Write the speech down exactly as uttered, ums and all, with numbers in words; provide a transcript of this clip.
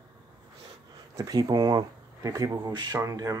The people, the people who shunned him.